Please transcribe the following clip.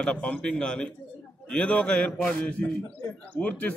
Pumping కానీ ఏదో ఒక ఏర్పాటు చేసి పూర్తి.